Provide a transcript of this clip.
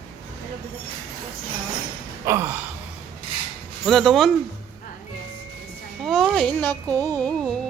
Little bit of this now. Ah. Another one? Ah, yes. This time. Ay, nako.